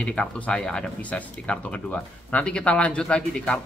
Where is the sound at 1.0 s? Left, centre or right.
Left.